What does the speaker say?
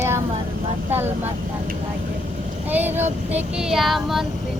আমার মাতাল মাতাল লাগে। এই রূপ দেখিয়া মন।